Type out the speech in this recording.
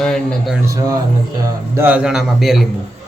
3 ને 3 6 ને 4, 10 જણામાં 2 લીંબુ.